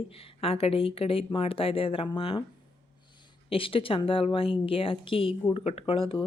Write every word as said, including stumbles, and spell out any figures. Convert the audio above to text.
ಆ ಕಡೆ ಈ ಕಡೆ ಇದು ಮಾಡ್ತಾಯಿದೆ ಅದರಮ್ಮ. ಎಷ್ಟು ಚಂದ ಅಲ್ವಾ ಹಿಂಗೆ ಹಕ್ಕಿ ಗೂಡು ಕಟ್ಕೊಳ್ಳೋದು.